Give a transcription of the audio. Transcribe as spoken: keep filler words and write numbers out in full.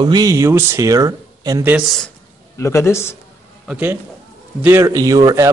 We use here in this, look at this, okay, there your